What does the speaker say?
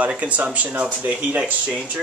Water consumption of the heat exchanger.